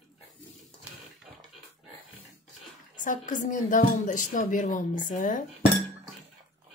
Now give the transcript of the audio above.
8 minut davomida ishlov beryapmiz.